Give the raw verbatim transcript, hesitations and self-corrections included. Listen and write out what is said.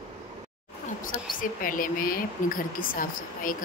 अब सबसे पहले मैं अपने घर की साफ़ सफाई।